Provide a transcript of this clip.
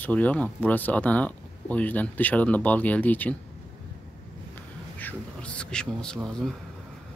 Soruyor ama burası Adana. O yüzden dışarıdan da bal geldiği için şurada arı sıkışmaması lazım.